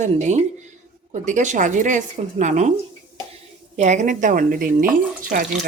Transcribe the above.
అండి. కొద్దిగా షాజీరా వేసుకుంటున్నాను. ఏగనిద్దామండి దీన్ని షాజీరా.